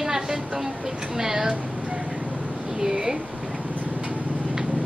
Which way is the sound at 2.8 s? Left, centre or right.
Centre.